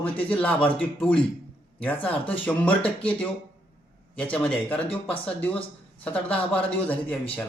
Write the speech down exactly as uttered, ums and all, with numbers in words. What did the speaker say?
मग त्याची लाभार्थी टोळी, याचा अर्थ शंभर टक्के तो याच्यामध्ये आहे, कारण तो पाच सात दिवस, सात आठ दहा बारा दिवस झाले या विषयाला.